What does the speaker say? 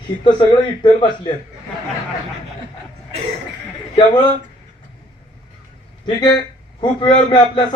इथं सगळं इठ्ठल बसले. त्यामुळं ठीक आहे, खूप वेळ मी आपल्या.